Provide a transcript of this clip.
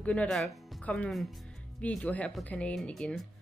Begynder der at komme nogle videoer her på kanalen igen.